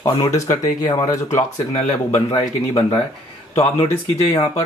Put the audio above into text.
और नोटिस करते हैं कि हमारा जो क्लॉक सिग्नल है वो बन रहा है कि नहीं बन रहा है। तो आप नोटिस कीजिए यहाँ पर।